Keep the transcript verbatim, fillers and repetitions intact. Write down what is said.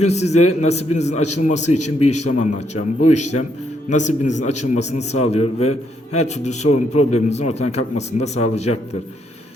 Bugün size nasibinizin açılması için bir işlem anlatacağım. Bu işlem nasibinizin açılmasını sağlıyor ve her türlü sorun probleminizin ortadan kalkmasını da sağlayacaktır.